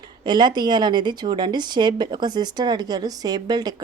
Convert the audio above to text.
ఎలా తీయాలనేది చూడండి. Shape belt ఒక సిస్టర్ అడిగారు, షేప్ బెల్ట్ ఎక్కడ.